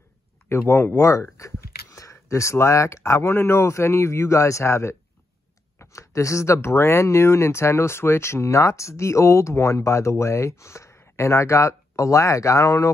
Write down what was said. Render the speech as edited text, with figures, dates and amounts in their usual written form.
It won't work. This lag, I want to know if any of you guys have it. This is the brand new Nintendo Switch, not the old one, by the way. And I got a lag. I don't know.